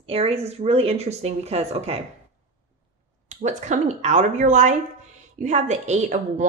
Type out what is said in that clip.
Aries is really interesting because, okay, what's coming out of your life? You have the Eight of